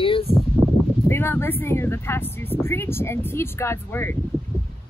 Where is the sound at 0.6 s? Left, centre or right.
Centre.